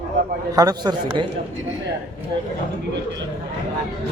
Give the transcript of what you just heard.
हडपसरचे काय?